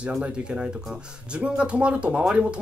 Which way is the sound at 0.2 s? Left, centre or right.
Centre.